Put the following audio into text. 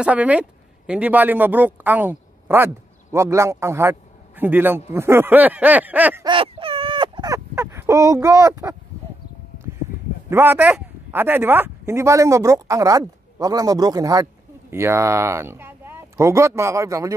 Sabi mate, hindi bali mabruk ang rod, wag lang ang heart. Hindi lang. Hugot. Di ba ate? Ate, di ba? Hindi bali mabruk ang rod, wag lang mabroken heart. Yan. Hugot mga ka-OFW.